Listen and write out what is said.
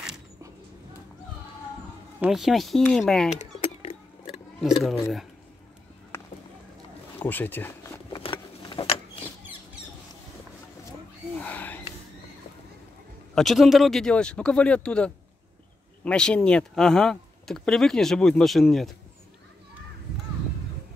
Ой, спасибо. На здоровье. Кушайте. А что ты на дороге делаешь? Ну-ка вали оттуда. Машин нет. Ага. Так привыкнешь, и будет машин нет.